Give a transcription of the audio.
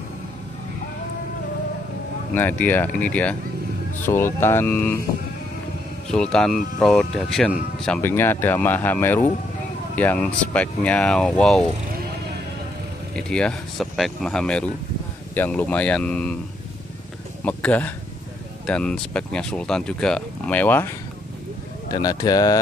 Nah, ini dia Sultan Production. Sampingnya ada Mahameru yang speknya wow. Ini dia spek Mahameru yang lumayan megah dan speknya Sultan juga mewah. Dan ada